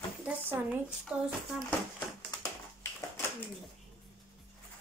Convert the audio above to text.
Tässä on 11.